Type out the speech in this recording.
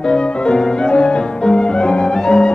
(no speech)